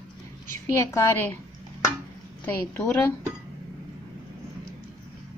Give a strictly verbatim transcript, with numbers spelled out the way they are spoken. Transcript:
Și fiecare tăietură.